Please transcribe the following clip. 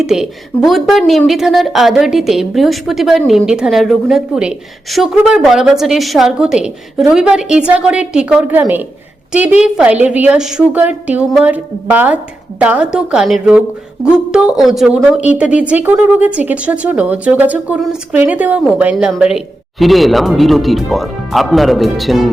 বুধবার নিমডি থানার আদারডিতে, বৃহস্পতিবার নিমডি থানার রঘুনাথপুরে, শুক্রবার বড়বাজারের সার্গতে, রবিবার ইজাগড়ের টিকর গ্রামে TB, filaria, sugar, tumour, Baat, দাঁত ও কানের রোগ, গুপ্ত ও যৌন ইত্যাদি যে কোনো রোগের চিকিৎসার জন্য যোগাযোগ করুন স্ক্রিনে দেওয়া মোবাইল নম্বরে। ফিরে এলাম বিরতির পর। আপনারা দেখছেন।